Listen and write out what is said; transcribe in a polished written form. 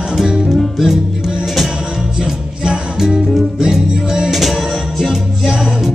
Then you ain't gotta jump jive. Then you ain't gotta jump jive.